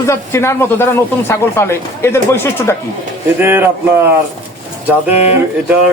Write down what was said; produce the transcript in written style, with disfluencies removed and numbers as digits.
জাত চেনার মতো যারা নতুন ছাগল পালে এদের বৈশিষ্ট্যটা কি? এদের আপনার যাদের এটা।